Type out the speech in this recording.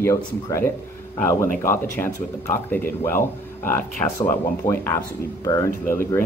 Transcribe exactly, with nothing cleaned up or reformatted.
Yotes some credit. Uh, when they got the chance with the puck, they did well. Uh, Kessel at one point absolutely burned Liljegren.